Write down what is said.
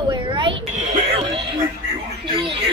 Right?